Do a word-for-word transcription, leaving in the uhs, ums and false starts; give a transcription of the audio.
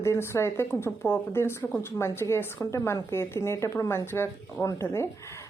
దినుసులు అయితే కొంచెం పోపు దినుసులు కొంచెం మంచిగా వేసుకుంటే మనకి తినేటప్పుడు మంచిగా ఉంటుంది.